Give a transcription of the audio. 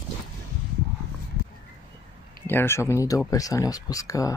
Iarăși au venit două persoane, au spus că